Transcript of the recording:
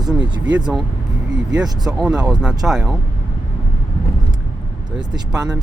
Rozumieć wiedzą i wiesz, co one oznaczają, to jesteś panem.